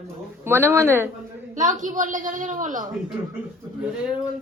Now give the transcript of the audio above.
মনে মনে। লাও, কি বললে জোরে জোরে বলো।